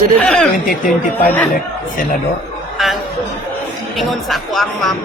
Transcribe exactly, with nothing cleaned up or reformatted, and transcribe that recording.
twenty twenty-five elect senador? Ang ingon sa ako ang mama.